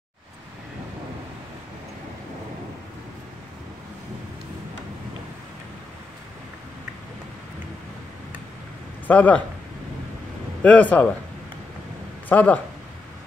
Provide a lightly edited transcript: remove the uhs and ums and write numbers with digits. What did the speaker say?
Sada. E, Sada. Sada.